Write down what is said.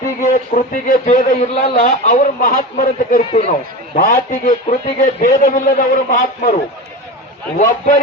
ಕೃತಿಗೆ ಭೇದ ಇರ್ಲಲ್ಲ, ಅವರು ಮಹಾತ್ಮರಂತ ಕರಿತೀವಿ ನಾವು. ಮಾತಿಗೆ ಕೃತಿಗೆ ಭೇದವಿಲ್ಲದವರು ಮಹಾತ್ಮರು. ಒಬ್ಬ.